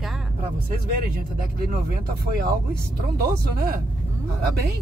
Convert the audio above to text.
Pra vocês verem, gente, a década de 90 foi algo estrondoso, né? Parabéns.